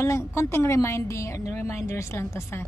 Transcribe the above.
Konting reminders lang to sa